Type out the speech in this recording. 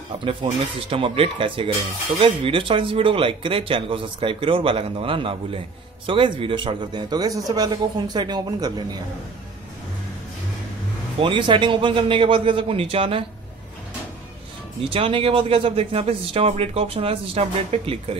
अपने फ़ोन में system update कैसे करें। तो guys video start, इस वीडियो को लाइक करें, चैनल को सब्सक्राइब करें और बेल आइकन दबाना ना भूलें। So guys video start करते हैं। तो गाइस सबसे पहले को फ़ोन की सेटिंग ओपन कर लेनी है। फ़ोन की सेटिंग ओपन करने के बाद गाइस आपको नीचे आना है। नीचे आने के बाद गाइस आप देखते हैं यहाँ पे सिस्टम अपडेट का ऑप्शन आया, सिस्टम अपडेट पे क्लिक करें।